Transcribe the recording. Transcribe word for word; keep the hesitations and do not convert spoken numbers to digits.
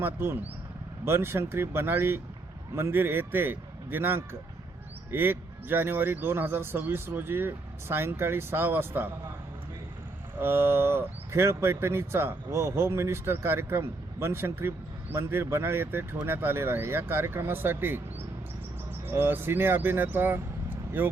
माध्यमातून बनशंकरी बनाळी मंदिर येथे दिनांक एक जानेवारी दोन हजार सव्वीस रोजी सायंकाळी सहा वाजता अ, खेळ पैठणीचा व होम मिनिस्टर कार्यक्रम बनशंकरी मंदिर बनाळी येथे ठेवण्यात आलेला आहे. या कार्यक्रमासाठी अ, सिने अभिनेता योग.